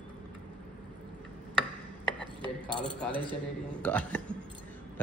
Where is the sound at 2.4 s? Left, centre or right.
Centre.